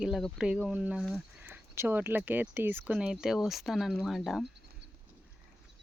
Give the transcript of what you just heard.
ఇలాగ ఫ్రీగా ఉన్న చోట్లకే తీసుకుని అయితే వస్తానన్నమాట.